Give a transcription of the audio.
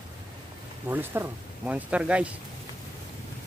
Monster. Monster guys.